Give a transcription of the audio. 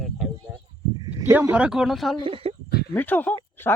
કેમ હરખવો ન ચાલુ? મીઠો હો.